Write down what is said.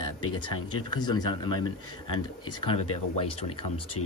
bigger tank, just because he's on his own at the moment, and it's kind of a bit of a waste when it comes to